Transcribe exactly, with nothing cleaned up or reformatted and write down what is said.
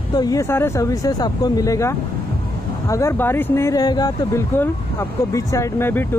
तो ये सारे सर्विसेज आपको मिलेगा। अगर बारिश नहीं रहेगा तो बिल्कुल आपको बीच साइड में भी।